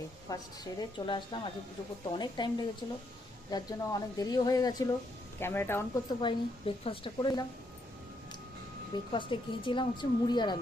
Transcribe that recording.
Breakfast সেরে চলে আসলাম। আজকে পুজো করতে অনেক টাইম লেগেছিলো, যার জন্য অনেক দেরিও হয়ে গেছিলো, ক্যামেরাটা অন করতে পারিনি। ব্রেকফাস্টটা করে নিলাম। ব্রেকফাস্টে খেয়েছিলাম হচ্ছে মুড়ি আর আলু।